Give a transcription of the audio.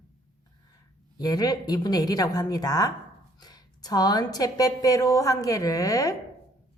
얘를 2분의 1이라고 합니다. 전체 빼빼로 한 개를.